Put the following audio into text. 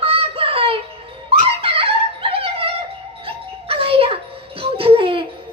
มากเลยโอ๊ยตายแล้ว อะไรอะท้องทะเล